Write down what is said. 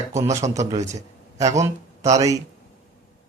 কন্যা সন্তান রয়েছে। এখন তার এই।